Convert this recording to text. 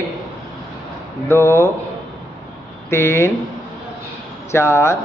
2 3 4।